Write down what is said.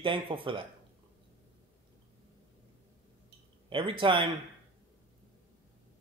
Thankful for that. Every time.